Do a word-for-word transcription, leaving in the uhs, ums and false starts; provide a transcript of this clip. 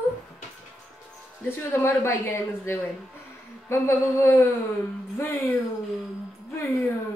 Let's see what the motorbike gang is doing. Boom, boom, boom, boom, boom, boom.